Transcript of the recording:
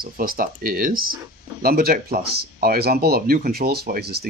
So first up is Lumberjack Plus, our example of new controls for existing